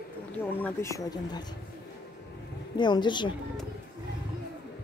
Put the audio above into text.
Леону надо еще один дать. Леон, держи.